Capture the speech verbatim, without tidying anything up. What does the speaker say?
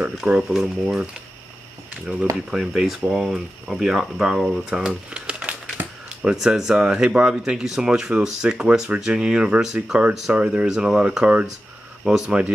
Start to grow up a little more. You know, they'll be playing baseball and I'll be out and about all the time. But it says, uh, hey Bobby, thank you so much for those sick West Virginia University cards. Sorry there isn't a lot of cards. Most of my